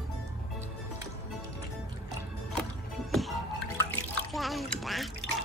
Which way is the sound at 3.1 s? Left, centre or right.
Centre.